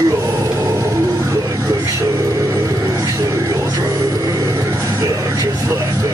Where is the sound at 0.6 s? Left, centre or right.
Right.